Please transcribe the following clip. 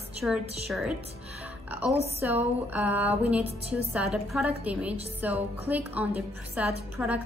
Textured shirt. Also, we need to set a product image, so click on the set product.